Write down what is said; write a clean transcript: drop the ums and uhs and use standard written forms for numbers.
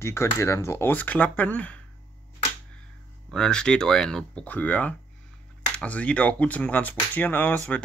Die könnt ihr dann so ausklappen. Und dann steht euer Notebook höher. Also sieht auch gut zum Transportieren aus, wird